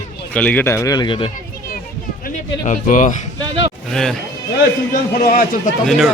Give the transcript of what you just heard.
കളിക്കട്ടെ, അവർ കളിക്കട്ടെ. അപ്പോൾ ഇതിന്റെ.